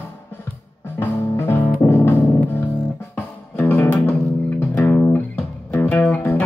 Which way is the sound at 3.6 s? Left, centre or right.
Left.